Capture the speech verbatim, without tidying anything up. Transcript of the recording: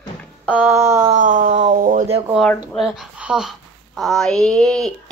आ, वो देखो हार्ट। हा आई।